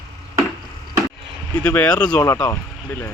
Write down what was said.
ഇത് വേറൊരു സോണാട്ടോ, കണ്ടില്ലേ?